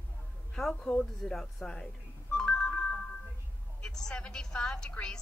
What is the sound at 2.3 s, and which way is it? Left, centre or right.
Ringtone, centre.